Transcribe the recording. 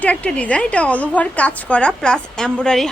এটা একটা ডিজাইন, এটা অল ওভার কাজ করা প্লাস এমব্রয়ডারি।